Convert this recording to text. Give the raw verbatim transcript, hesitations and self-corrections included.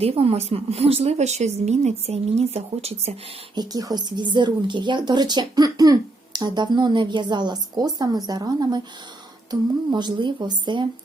Дивимось, можливо, щось зміниться і мені захочеться якихось візерунків. Я, до речі, давно не в'язала з косами, з аранами, тому, можливо, все.